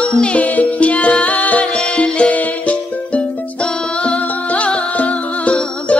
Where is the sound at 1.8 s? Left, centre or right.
Left.